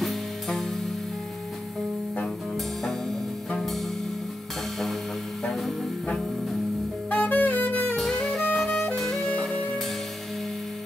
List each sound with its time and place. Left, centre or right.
0.5 s music: centre
2.5 s music: centre
5.5 s music: centre
7.1 s saxophone: left
7.9 s music: centre